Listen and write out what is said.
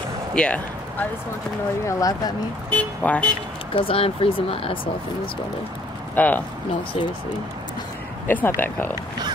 Yeah. I just want you to know you're going to laugh at me. Why? Because I'm freezing my ass off in this weather. Oh. No, seriously. It's not that cold.